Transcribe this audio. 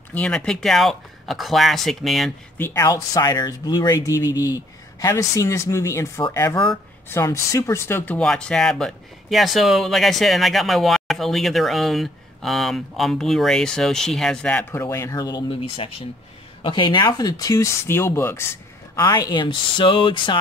And I picked out a classic, man, The Outsiders, Blu-ray DVD. Haven't seen this movie in forever, so I'm super stoked to watch that. But yeah, so like I said, and I got my wife A League of Their Own on Blu-ray, so she has that put away in her little movie section. Okay, now for the two steelbooks. I am so excited.